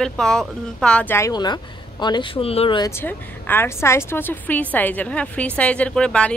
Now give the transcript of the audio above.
পাওয়া যায়ও না, অনেক সুন্দর রয়েছে। আর সাইজটা হচ্ছে ফ্রি সাইজের, হ্যাঁ ফ্রি সাইজের করে বানিয়ে।